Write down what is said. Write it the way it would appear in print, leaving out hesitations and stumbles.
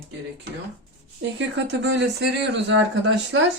Gerekiyor. İki katı böyle seriyoruz arkadaşlar.